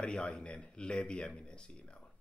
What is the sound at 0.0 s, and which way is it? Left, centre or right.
Speech, centre.